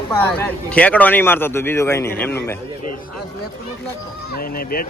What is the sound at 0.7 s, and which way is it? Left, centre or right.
A man's voice, centre.